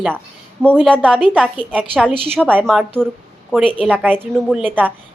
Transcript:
মহিলার দাবি, তাকে এক সালিশি সভায় মারধর করে এলাকায় তৃণমূল নেতা।